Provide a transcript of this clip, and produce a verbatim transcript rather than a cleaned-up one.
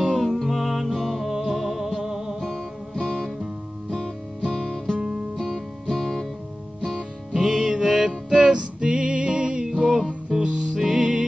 Mano. Y de testigo pusimos.